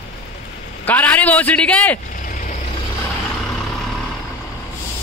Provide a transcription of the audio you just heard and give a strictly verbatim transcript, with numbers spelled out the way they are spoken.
Car आ रही भोसड़ी के।